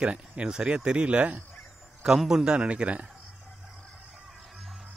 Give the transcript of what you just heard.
எனக்கு சரியாக தெரியல, கம்புன்னு தான் நினைக்கிறேன்.